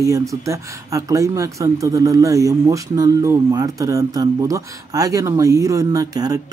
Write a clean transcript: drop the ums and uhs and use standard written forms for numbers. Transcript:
ಅನಿಸುತ್ತೆ. ಆ ಕ್ಲೈಮ್ಯಾಕ್ಸ್ ಹಂತದಲ್ಲೆಲ್ಲ ಎಮೋಷ್ನಲ್ಲು ಮಾಡ್ತಾರೆ ಅಂತ ಅನ್ಬೋದು. ಹಾಗೆ ನಮ್ಮ ಹೀರೋಯಿನ್ನ ಕ್ಯಾರೆಕ್ಟರ್.